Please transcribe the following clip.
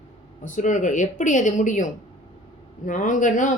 அசுரர்கள், எப்படி அது முடியும்? நாங்கள் தான்.